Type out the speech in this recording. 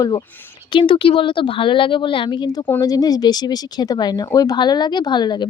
বলবো, কিন্তু কী বলো তো, ভালো লাগে বলে আমি কিন্তু কোনো জিনিস বেশি বেশি খেতে পারি না। ওই ভালো লাগে ভালো লাগে।